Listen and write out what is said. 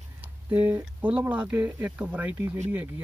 تے کل ملا کے اک ورائٹی جیہڑی ہیگی۔